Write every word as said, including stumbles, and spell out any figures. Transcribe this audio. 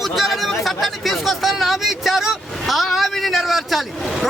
ఉద్యోగ నియామక చట్టాన్ని తీసుకొస్తానని హామీ ఇచ్చారు. ఆ హామీని నెరవేర్చాలి.